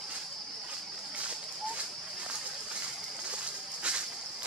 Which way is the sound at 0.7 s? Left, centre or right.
Right.